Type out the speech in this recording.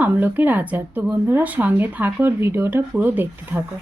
আমলকির আচার। তো বন্ধুরা সঙ্গে থাকো আর ভিডিওটা পুরো দেখতে থাকো।